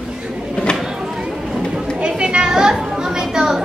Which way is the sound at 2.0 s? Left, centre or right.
Right.